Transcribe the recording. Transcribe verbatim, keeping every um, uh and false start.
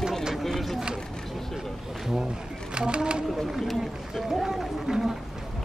うん。